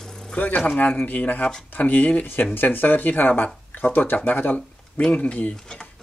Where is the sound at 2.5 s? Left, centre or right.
Left.